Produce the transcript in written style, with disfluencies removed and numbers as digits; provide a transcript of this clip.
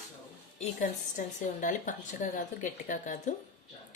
ఈ కన్సిస్టెన్సీ ఉండాలి, పలుచగా కాదు, గట్టిగా కాదు.